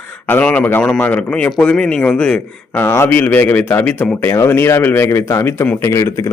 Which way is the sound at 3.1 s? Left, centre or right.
Left.